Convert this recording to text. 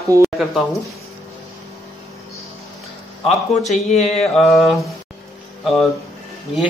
आपको करता हूँ। आपको चाहिए ये।